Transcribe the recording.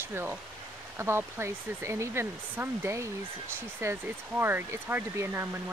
Nashville, of all places, and even some days she says it's hard. It's hard to be a 911.